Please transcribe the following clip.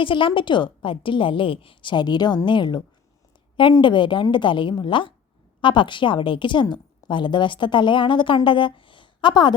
ചെല്ലാൻ പറ്റുമോ? പറ്റില്ല അല്ലേ? ശരീരം ഒന്നേ ഉള്ളൂ. രണ്ട് തലയുമുള്ള ആ പക്ഷി അവിടേക്ക് ചെന്നു. വലതുവശത്തെ തലയാണത് കണ്ടത്. അപ്പോൾ അത്.